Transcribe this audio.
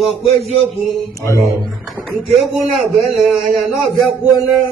Ọkwa eziokwu nke egwu na-abụ eleghị anya na ọbịakwuo na.